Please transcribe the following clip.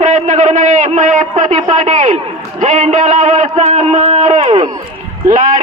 प्रयत्न करू नये. महेशपती पाटील झेंड्याला वळसा मारून लाड.